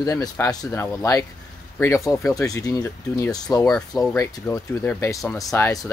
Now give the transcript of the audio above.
Them is faster than I would like. Radial flow filters, you do need a slower flow rate to go through there based on the size, so